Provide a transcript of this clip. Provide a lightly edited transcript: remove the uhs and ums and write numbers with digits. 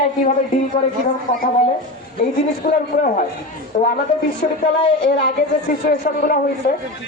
কিভাবে ডিল করে, কিভাবে কথা বলে, এই জিনিসগুলোর উপরে হয়। তো আমাদের বিশ্ববিদ্যালয়ে এর আগে যে সিচুয়েশন গুলো হয়েছে,